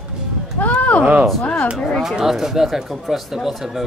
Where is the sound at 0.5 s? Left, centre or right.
Left.